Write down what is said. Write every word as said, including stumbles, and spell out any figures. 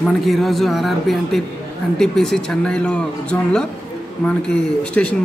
మనకి ఈరోజు RRB NT NTPC చెన్నైలో జోన్లో మనకి స్టేషన్.